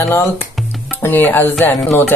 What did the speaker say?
Channel. अनि आज चाहिँ हामी नो।